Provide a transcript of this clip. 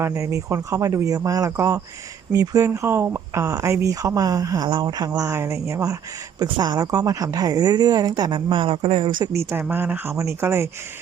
เนี่ยมีคนเข้ามาดูเยอะมาก แล้วก็มีเพื่อนเข้าIB เข้ามาหาเราทางไลน์อะไรเงี้ยมาปรึกษาแล้วก็มาถามไถ่เรื่อยๆ ตั้งแต่นั้นมาเราก็เลยรู้สึกดีใจมากนะคะ วันนี้ก็เลย